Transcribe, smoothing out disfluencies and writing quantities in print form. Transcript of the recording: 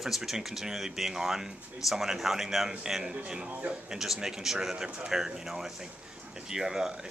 Difference between continually being on someone and hounding them and just making sure that they're prepared. You know, I think if you have a